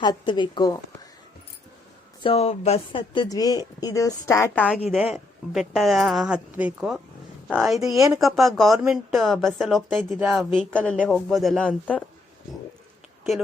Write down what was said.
ಹತ್ತಬೇಕು. So bus ಹತ್ತಿದ್ವಿ, ಇದು start ಆಗಿದೆ, ಬೆಟ್ಟ ಹತ್ತಬೇಕು. ಇದು ಏನಕ್ಕಪ್ಪ ಗೌರ್ಮೆಂಟ್ ಬಸ್ಸಲ್ಲಿ ಹೋಗ್ತಾ ಇದ್ದೀರಾ, ವೆಹಿಕಲಲ್ಲೇ ಹೋಗ್ಬೋದಲ್ಲ ಅಂತ. ಕೆಲವು.